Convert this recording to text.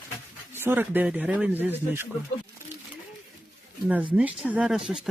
49 гривень зі знижкою. На знижці зараз ось.